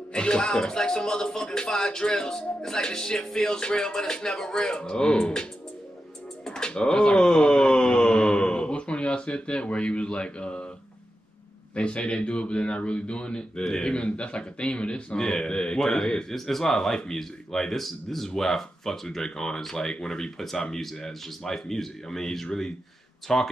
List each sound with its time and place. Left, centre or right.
0.1 s speech: left
6.4 s pigeon: centre
7.2 s speech: centre
11.7 s speech: left; by 23.5 s centre